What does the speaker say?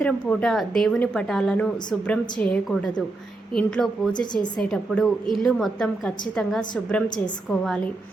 సాయంత్రం పూట దేవుని పటాలను శుభ్రం చేయకూడదు. ఇంట్లో పూజ చేసేటప్పుడు ఇల్లు మొత్తం ఖచ్చితంగా శుభ్రం చేసుకోవాలి.